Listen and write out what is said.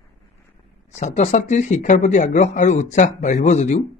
ছাত্ৰ ছাত্ৰীৰ শিক্ষাৰ প্ৰতি আগ্ৰহ আৰু উৎসাহ বাঢ়িব যদিও।